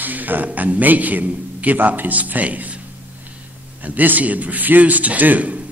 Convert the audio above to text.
and make him give up his faith. And this he had refused to do.